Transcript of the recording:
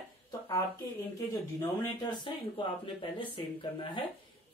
तो आपके इनके जो डिनोमिनेटर्स हैं इनको आपने पहले सेम करना है।